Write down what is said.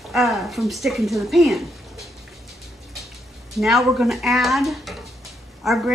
From sticking to the pan. Now we're going to add our